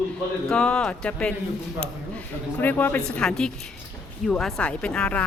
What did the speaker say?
ก็จะเป็น เขาเรียกว่าเป็นสถานที่ อยู่อาศัยเป็นอาราม